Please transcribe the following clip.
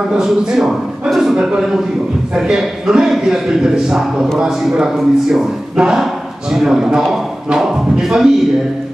Un'altra soluzione. Ma questo per quale motivo? Perché non è il diretto interessato a trovarsi in quella condizione. No, signori, no, no. Le famiglie.